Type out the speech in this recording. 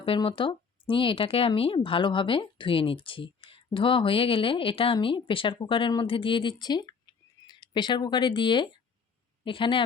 মতো নিয়ে এটাকে আমি ভালোভাবে ধুয়ে নিচ্ছি। ধোয়া হয়ে গেলে এটা আমি প্রেশার কুকারের মধ্যে দিয়ে দিচ্ছি। প্রেশার কুকারে দিয়ে এখানে।